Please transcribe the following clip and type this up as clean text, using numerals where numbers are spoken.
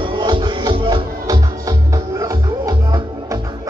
Cintura sola.